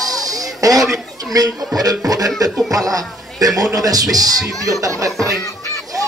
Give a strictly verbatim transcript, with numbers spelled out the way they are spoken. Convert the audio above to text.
Oh Dios mío, por el poder de tu palabra, demonio de suicidio te reprendo.